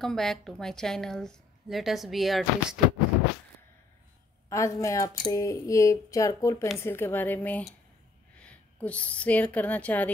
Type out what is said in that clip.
Welcome back to my channel, let us be artistic. आज मैं आपसे ये चारकोल पेंसिल के बारे में कुछ शेयर करना चाह रही।